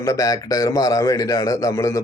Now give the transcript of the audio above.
Back tyre മാറാൻ വേണ്ടിയിട്ടാണ് നമ്മളിന്ന്.